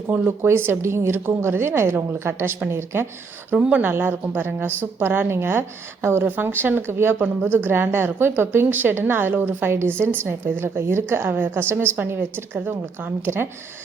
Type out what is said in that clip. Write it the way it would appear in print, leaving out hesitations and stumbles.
இருக்கும், look wise எப்படி இருக்குங்கிறதையும் நான் இதில் உங்களுக்கு அட்டாச் பண்ணியிருக்கேன். ரொம்ப நல்லாயிருக்கும் பாருங்கள். சூப்பராக நீங்கள் ஒரு ஃபங்க்ஷனுக்கு வியர் பண்ணும்போது கிராண்டாக இருக்கும். இப்போ பிங்க் ஷேடுன்னு அதில் ஒரு 5 டிசைன்ஸ் நான் இப்போ இதில் இருக்க கஸ்டமைஸ் பண்ணி வச்சுருக்கிறத உங்களுக்கு காமிக்கிறேன்.